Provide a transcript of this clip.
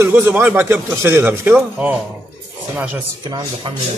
لجزء معين بعد كده بتروح شاددها، مش كده؟ آه، بس أنا عشان السكينة عندي حامية.